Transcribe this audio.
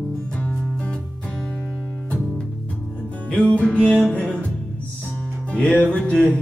And new beginnings every day.